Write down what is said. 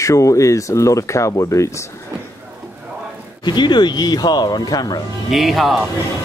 Sure is a lot of cowboy boots. Could you do a yeehaw on camera? Yeehaw.